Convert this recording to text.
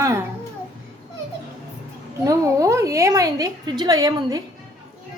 నువ్వు ఏమైంది? ఫ్రిడ్జ్లో ఏముంది?